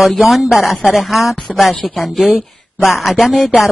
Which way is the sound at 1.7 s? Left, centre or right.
Centre.